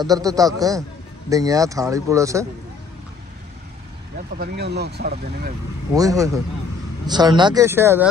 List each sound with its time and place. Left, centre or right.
0.0 s speech: centre
4.4 s speech: right
5.9 s speech: centre